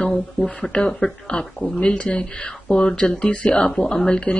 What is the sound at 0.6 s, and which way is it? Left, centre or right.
A woman's voice, left.